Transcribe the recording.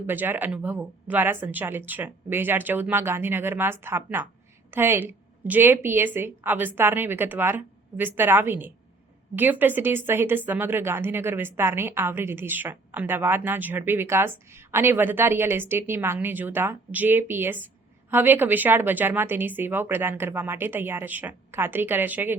બજાર અનુભવો દ્વારા સંચાલિત છે. 2014માં ગાંધીનગરમાં સ્થાપના થયેલ જેપીએસે આ વિસ્તારને વિગતવાર વિસ્તરાવીને ગિફ્ટ સિટી સહિત સમગ્ર ગાંધીનગર વિસ્તારને આવરી લીધી છે. અમદાવાદના ઝડપી વિકાસ અને વધતા રિયલ એસ્ટેટની માંગને જોતા જેપીએસ હવે એક વિશાળ બજારમાં તેની સેવાઓ પ્રદાન કરવા માટે તૈયાર છે, ખાતરી કરે છે કે.